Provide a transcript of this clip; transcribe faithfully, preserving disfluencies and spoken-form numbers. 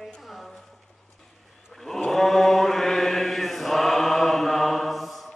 Który za nas.